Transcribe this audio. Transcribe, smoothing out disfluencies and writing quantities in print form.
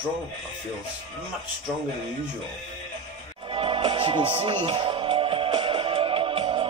Strong. I feel much stronger than usual. As you can see,